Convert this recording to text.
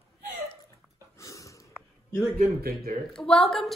You look good in pink, Derek. Welcome.